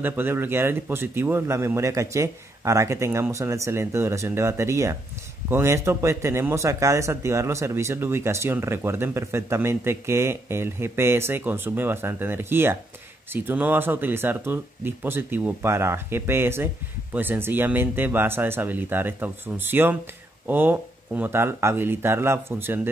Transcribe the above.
Después de bloquear el dispositivo, la memoria caché hará que tengamos una excelente duración de batería. Con esto pues tenemos acá desactivar los servicios de ubicación. Recuerden perfectamente que el GPS consume bastante energía. Si tú no vas a utilizar tu dispositivo para GPS, pues sencillamente vas a deshabilitar esta función o como tal habilitar la función de